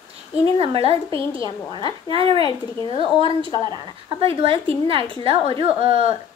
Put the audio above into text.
ഇനി നമ്മൾ ഇത് പെയിൻറ്റ് ചെയ്യാൻ പോവാണ്. ഞാനിവിടെ എടുത്തിരിക്കുന്നത് ഓറഞ്ച് കളറാണ്. അപ്പോൾ ഇതുപോലെ തിന്നായിട്ടുള്ള ഒരു